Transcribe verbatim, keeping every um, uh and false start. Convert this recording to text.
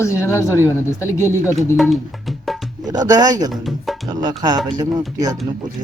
পঁচিশ হাজার জরিমানা দিস, তাহলে গেলি কত দিলি নি? এটা দেখাই গেল না, আল্লাহ খাওয়া পাইলাম না, টিয়া দিলাম পঁচিশ।